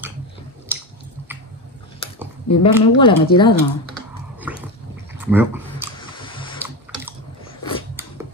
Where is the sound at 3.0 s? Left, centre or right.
Centre.